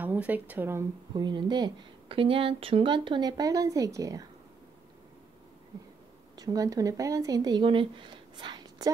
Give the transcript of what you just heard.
자홍색처럼 보이는데 그냥 중간 톤의 빨간색이에요. 중간 톤의 빨간색인데 이거는 살짝.